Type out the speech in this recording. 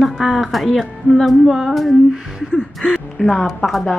Nakakaiyak naman. Napakadami.